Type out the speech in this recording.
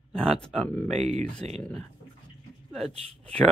That's amazing. That's